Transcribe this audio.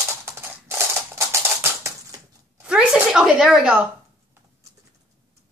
360. Okay, there we go.